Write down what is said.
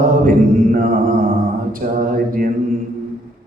ആചാര്യൻ.